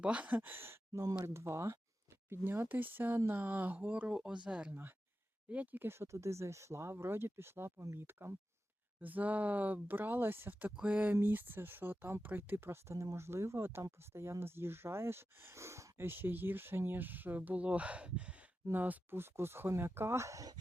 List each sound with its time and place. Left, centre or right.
0.0 s speech: centre; by 1.8 s right
2.3 s speech: right; by 4.7 s centre
4.7 s speech: right
10.7 s speech: centre; by 20.5 s right